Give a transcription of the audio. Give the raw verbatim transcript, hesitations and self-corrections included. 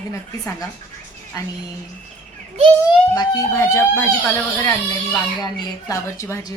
नक्की सांगा. आणि बाकी भाज्या, भाजीपाला वगैरे आणले मी, वांगे आणले, फ्लावरची भाजी.